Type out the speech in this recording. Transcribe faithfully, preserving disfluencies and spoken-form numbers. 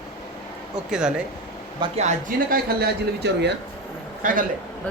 Okay झालंय. बाकी आजीनं काय खाल्लंय, आजीला विचारूया काय खाल्लंय.